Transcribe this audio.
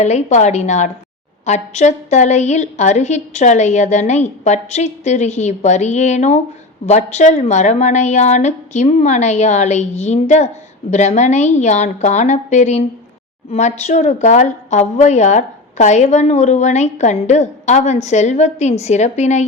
பாடினார். அற்றத் தலையில் அருகிற் றலையதனைப் பற்றித் திரிகி பரியேனோ வற்றல் மரமனையானுக் கிம் மனையாளை யீந்த பிரமனை யான் காணப் பெறின். மற்றொருகால் ஔவையார் கயவன் ஒருவனைக் கண்டு அவன் செல்வத்தின் சிறப்பினையும்.